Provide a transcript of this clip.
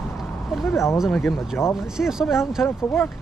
Well, maybe I wasn't going to give him a job. See if somebody hasn't turned up for work.